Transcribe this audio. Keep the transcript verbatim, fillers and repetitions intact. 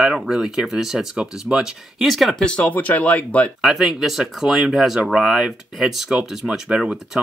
I don't really care for this head sculpt as much. He is kind of pissed off, which I like, but I think this Acclaimed Has Arrived head sculpt is much better with the tone.